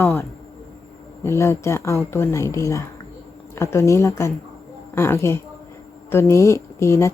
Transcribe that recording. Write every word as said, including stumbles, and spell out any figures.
อน เดี๋ยวเราจะเอาตัวไหนดีล่ะ เอาตัวนี้แล้วกัน อ่ะโอเค ตัวนี้ดีนะ